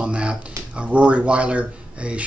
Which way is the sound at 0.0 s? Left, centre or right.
Right.